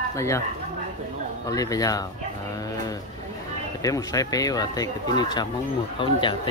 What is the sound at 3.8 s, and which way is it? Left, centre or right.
Speech, centre.